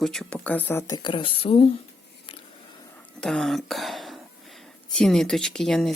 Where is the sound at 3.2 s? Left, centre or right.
Centre.